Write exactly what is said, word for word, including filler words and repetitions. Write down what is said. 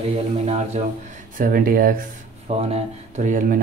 Realme Narzo seventy X phone है। तो Realme.